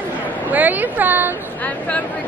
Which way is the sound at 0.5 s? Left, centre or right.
Right.